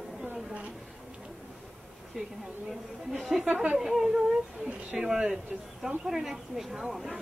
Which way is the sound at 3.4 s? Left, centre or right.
Right.